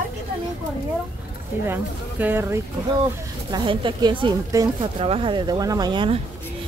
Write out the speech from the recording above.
Sí, vean, qué rico. La gente aquí es intensa, trabaja desde buena mañana.